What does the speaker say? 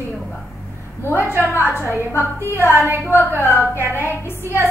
नहीं होगा। मोहित शर्मा, अच्छा ये भक्ति नेटवर्क कह रहे हैं कि CS।